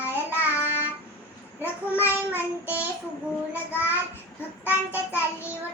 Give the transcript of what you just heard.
रखुमाई म्हणते फुगून गाल, भक्तांच्या चाली.